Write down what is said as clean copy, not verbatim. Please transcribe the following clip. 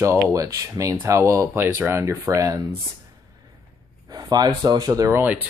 Which means how well it plays around your friends. 5 social, there were only